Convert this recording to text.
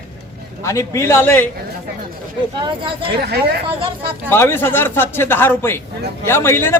आणि बिल आलंय 22,710 रुपये. या महिलेनं.